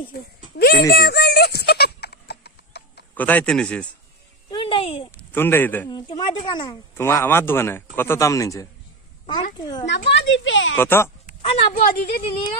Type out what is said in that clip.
কোথায় কিনেছিস? তুন্ডাইতে। তোমার দোকানে। তোমার আমার দোকানে কত দাম নিচ্ছে? কত? না।